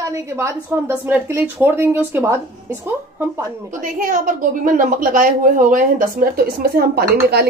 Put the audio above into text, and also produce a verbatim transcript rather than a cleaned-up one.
आने के बाद इसको हम दस मिनट के लिए छोड़ देंगे। उसके बाद इसको हम पानी में, तो देखिए यहाँ पर गोभी में नमक लगाए हुए हो गए हैं दस मिनट। तो इसमें से हम पानी निकालेंगे।